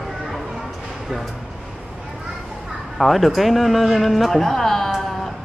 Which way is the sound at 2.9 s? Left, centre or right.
Centre.